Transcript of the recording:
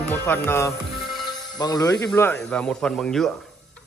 Một phần bằng lưới kim loại và một phần bằng nhựa.